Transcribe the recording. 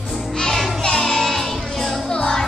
And thank you for